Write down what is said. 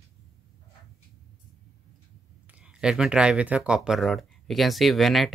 Let me try with a copper rod. You can see when I